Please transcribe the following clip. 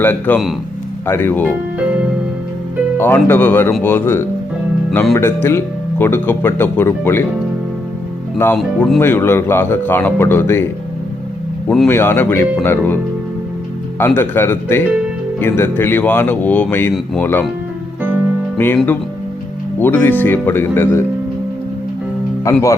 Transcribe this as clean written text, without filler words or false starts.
விளக்கம் அறிவோம். ஆண்டவர் வரும்போது நம்மிடத்தில் கொடுக்கப்பட்ட பொறுப்புகளில் நாம் உண்மையுள்ளவர்களாக காணப்படுவதே உண்மையான விழிப்புணர்வு. அந்த கருத்தை இந்த தெளிவான உவமையின் மூலம் மீண்டும் உறுதி செய்யப்படுகின்றது. அன்பார்.